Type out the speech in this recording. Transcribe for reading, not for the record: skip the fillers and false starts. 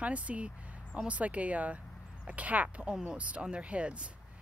Kind of see almost like a cap almost on their heads.